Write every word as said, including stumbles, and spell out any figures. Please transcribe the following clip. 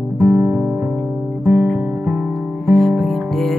But you did.